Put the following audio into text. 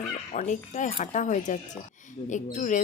অনেকটাই হাঁটা হয়ে যাচ্ছে, একটু।